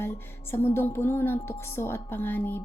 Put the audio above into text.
Sa mundong puno ng tukso at panganib.